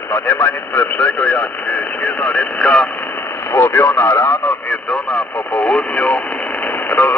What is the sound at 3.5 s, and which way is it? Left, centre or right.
A man's voice, left.